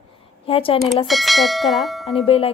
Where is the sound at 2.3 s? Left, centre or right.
Centre.